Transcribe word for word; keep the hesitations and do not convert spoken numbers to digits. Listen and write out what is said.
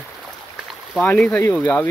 पानी सही हो गया अभी।